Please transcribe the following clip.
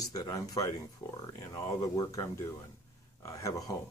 That I'm fighting for in all the work I'm doing have a home.